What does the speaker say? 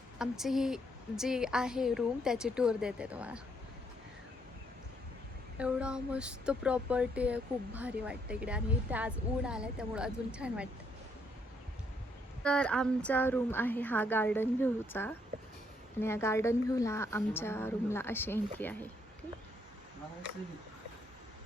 आमची ही जी आहे रूम, त्याची टूर देते तुम्हाला. एवढा मस्त प्रॉपर्टी आहे, खूप भारी वाटतं इकडे आणि इथे आज ऊन आलं आहे, त्यामुळं अजून छान वाटतं. तर आमचा रूम आहे हा गार्डन व्ह्यूचा आणि या गार्डन व्ह्यूला आमच्या रूमला अशी एंट्री आहे. ठीक.